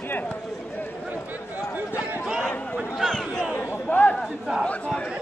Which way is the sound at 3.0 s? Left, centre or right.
Centre.